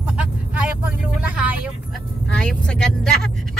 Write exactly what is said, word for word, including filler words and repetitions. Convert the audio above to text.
Hayop ang lula, hayop. Hayop sa ganda.